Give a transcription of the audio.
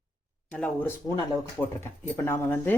நல்லா ஒரு ஸ்பூன் அளவுக்கு போட்டிருக்கேன். இப்போ நாம் வந்து